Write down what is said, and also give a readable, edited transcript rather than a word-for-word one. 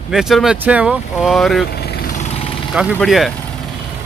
Nature में अच्छे हैं वो और काफ़ी बढ़िया है।